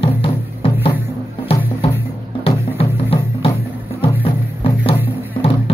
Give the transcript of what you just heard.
(no speech)